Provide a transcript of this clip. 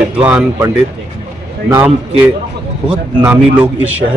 विद्वान पंडित नाम के बहुत नामी लोग इस शहर।